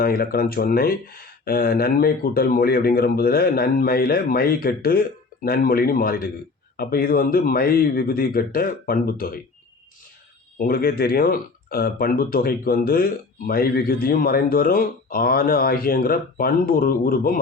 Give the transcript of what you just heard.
நான் இலக்கணம் சொன்னேன். நன்மை கூட்டல் மொழி அப்படிங்கிற போதில் நன்மையில் மை கெட்டு நன்மொழின்னு மாறிடுது. அப்போ இது வந்து மை விகுதி கெட்ட பண்புத்தொகை. உங்களுக்கே தெரியும், பண்புத்தொகைக்கு வந்து மை விகுதியும் மறைந்து வரும், ஆன ஆகியங்கிற பண்பு உருவம்.